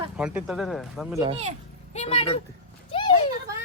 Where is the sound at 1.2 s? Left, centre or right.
Centre.